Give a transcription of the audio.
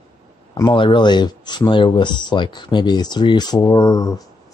I'm only really familiar with like maybe 3, 4,